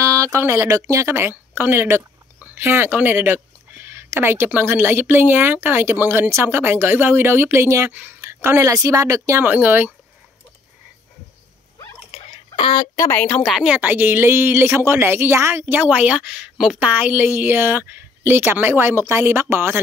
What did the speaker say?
Con này là đực nha các bạn, con này là đực ha, con này là đực. Các bạn chụp màn hình lại giúp Ly nha. Các bạn chụp màn hình xong các bạn gửi qua video giúp Ly nha. Con này là Shiba đực nha mọi người. Các bạn thông cảm nha, tại vì Ly không có để cái giá quay á, một tay Ly cầm máy quay, một tay Ly bắt bọ, thành.